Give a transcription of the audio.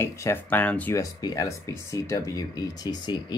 HF bands, USB, LSB, CW, ETC.